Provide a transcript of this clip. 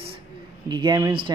Gigamin.